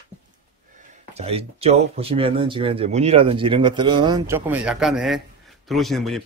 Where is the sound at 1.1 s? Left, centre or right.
Right; by 6.2 s centre.